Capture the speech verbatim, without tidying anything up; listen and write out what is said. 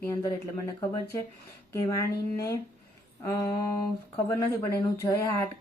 અંદર, એટલે મને ખબર છે કે વાણીને ખબર નથી, પણ એનું જય હાર્ટ.